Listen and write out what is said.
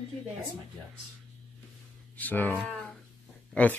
That's my guess. So, Wow. Oh,